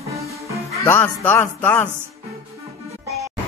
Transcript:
Dans, dans, dans.